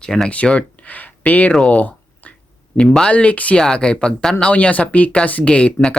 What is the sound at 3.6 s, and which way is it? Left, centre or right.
Speech, centre.